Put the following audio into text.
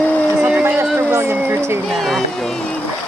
This will do my Esther Williams routine now. There you go.